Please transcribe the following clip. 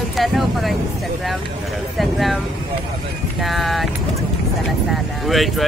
Mtandao mpaka Instagram na TikTok sana sana. Huyu aitwa.